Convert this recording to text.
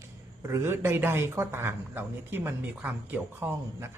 หรือใด ๆ ก็ตามเหล่านี้ที่มันมีความเกี่ยวข้องนะ